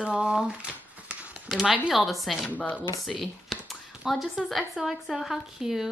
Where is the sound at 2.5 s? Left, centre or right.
Left.